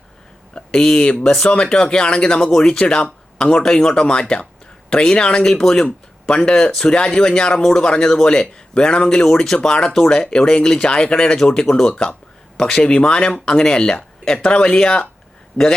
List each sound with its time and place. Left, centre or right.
0.5 s speech: centre